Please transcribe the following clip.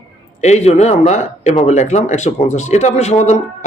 এই জন্য আমরা এভাবে লিখলাম 150। এটা আপনি সমাধান।